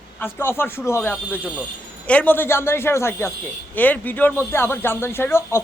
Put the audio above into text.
আজকে অফার শুরু হবে আপনাদের জন্য। এর মধ্যে জামদানি শাড়িও থাকবে আজকে, এর ভিডিওর মধ্যে আবার জামদানি শাড়িরও।